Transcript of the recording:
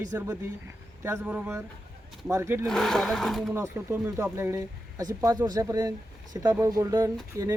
सरबती, त्याचबरोबर मार्केट लिंबू, बालाजी लिंबू म्हणून असतो, तो मिळतो आपल्याकडे. अशी 5 वर्षापर्यंत सीताफळ गोल्डन.